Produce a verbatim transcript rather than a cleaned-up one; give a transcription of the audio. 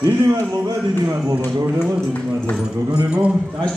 დიდი მადლობა, დიდი მადლობა გოგონებო, დიდი მადლობა გოგონებო.